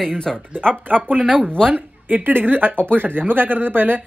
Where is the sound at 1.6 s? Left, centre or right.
Right.